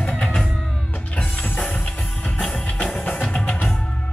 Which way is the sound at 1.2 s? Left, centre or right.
Left.